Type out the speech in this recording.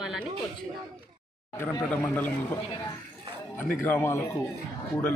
కోరుచున్నాను. జగ్గరంపేట మండలంలో అన్ని గ్రామాలకు కూడలి.